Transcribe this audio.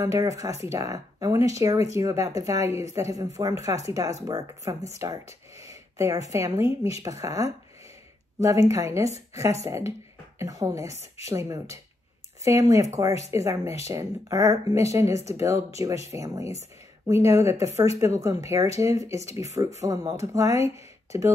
Founder of Hasidah, I want to share with you about the values that have informed Hasidah's work from the start. They are family, mishpacha, love and kindness, chesed, and wholeness, shlemut. Family, of course, is our mission. Our mission is to build Jewish families. We know that the first biblical imperative is to be fruitful and multiply, to build